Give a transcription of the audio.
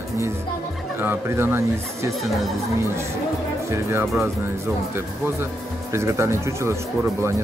Придана неестественная изменить червеобразная изогнутая поза. При изготовлении чучела шкура была.